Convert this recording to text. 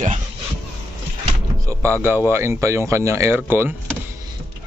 Yeah. So pagawain pa yung kanyang aircon.